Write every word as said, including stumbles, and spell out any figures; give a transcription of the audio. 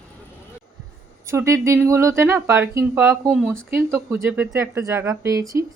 ছুটির দিনগুলোতে না পার্কিং পাওয়া খুব মুশকিল, তো খুঁজে পেতে একটা জায়গা পেয়েছি।